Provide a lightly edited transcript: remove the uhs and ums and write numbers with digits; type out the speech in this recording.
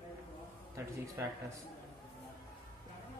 36 factors.